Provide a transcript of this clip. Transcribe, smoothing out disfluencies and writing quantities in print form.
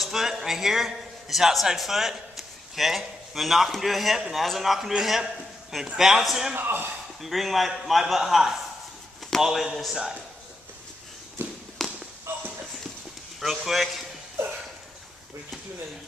Foot right here, his outside foot, okay? I'm gonna knock him to a hip, and as I knock him to a hip, I'm gonna bounce him and bring my butt high, all the way to this side. Real quick.